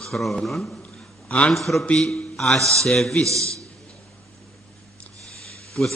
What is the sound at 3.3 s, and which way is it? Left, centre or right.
Speech, right.